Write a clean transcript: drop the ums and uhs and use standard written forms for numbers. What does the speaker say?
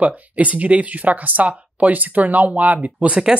Esse direito de fracassar pode se tornar um hábito. Você quer